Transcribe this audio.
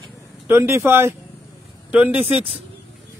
25, 26.